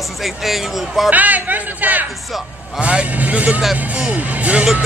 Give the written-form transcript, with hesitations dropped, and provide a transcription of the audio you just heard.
Eighth annual barbecue. All right, Ready to wrap this up. All right, we done looked at food. We done looked